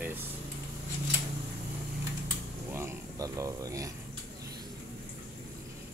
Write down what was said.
Guys, buang telurnya.